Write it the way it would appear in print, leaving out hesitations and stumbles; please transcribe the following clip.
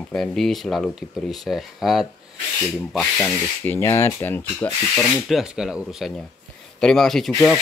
Frendi selalu diberi sehat, dilimpahkan rezekinya, dan juga dipermudah segala urusannya. Terima kasih juga.